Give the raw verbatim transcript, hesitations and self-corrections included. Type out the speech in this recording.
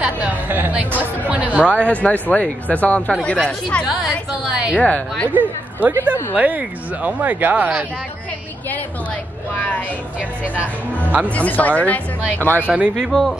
That though? Like, what's the point of that? Mariah has nice legs. That's all I'm trying to get at. She does, but like, yeah. Look at look at them legs. Oh my god. Yeah, okay, we get it, but like, why do you have to say that? I'm I'm sorry. Like, Am I offending people?